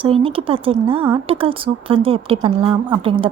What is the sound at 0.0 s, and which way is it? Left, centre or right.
Speech, right.